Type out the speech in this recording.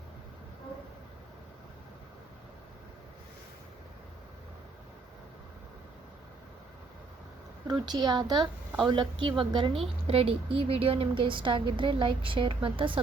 ರುಚಿಯಾದ ಅವಲಕ್ಕಿ ಒಗ್ಗರಣೆ ರೆಡಿ. ಈ ವಿಡಿಯೋ ನಿಮಗೆ ಇಷ್ಟ ಆಗಿದ್ದರೆ ಲೈಕ್, ಶೇರ್ ಮತ್ತು.